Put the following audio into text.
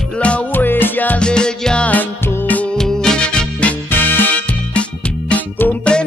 La huella del llanto.